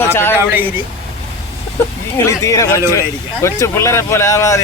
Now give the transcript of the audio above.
അവിടെ ഇരി. നിങ്ങൾ ഈ തീരെ കൊച്ചു പിള്ളേരെ പോലെ ആവാതെ.